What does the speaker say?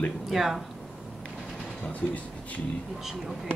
Leg. Yeah. So it's itchy. Itchy, okay.